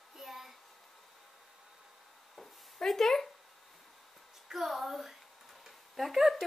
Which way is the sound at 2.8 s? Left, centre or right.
Centre.